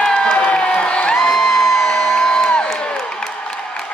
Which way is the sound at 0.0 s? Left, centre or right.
Left.